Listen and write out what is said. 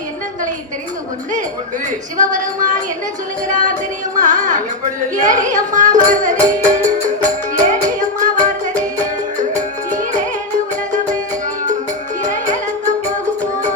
எண்ணங்களை தெரிந்து கொண்டு சிவபெருமான் என்ன சொல்லுகிறார் தெரியுமா? ஏடி அம்மா பார்வதி, ஏடி அம்மா பார்வதி, ஈரேழு உலகமே இறையலங்க போகுமோ.